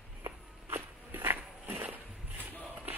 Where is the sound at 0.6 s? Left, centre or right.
Right.